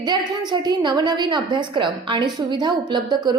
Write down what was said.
विद्यार्थ्यांसाठी नवनवीन अभ्यासक्रम आणि सुविधा उपलब्ध करून.